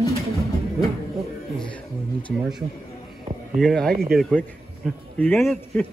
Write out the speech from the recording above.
Oh, we need to Marshall. I could get it quick. You gonna get it?